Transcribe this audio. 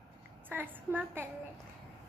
Saanko mä pellin?